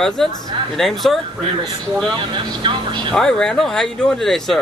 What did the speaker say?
Residence. Your name, sir? Randall Swartout. All right, Randall. How you doing today, sir?